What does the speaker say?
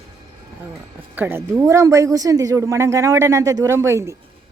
అక్కడ దూరం పోయి కూర్చుంది చూడు, మనం కనబడనంత దూరం పోయింది.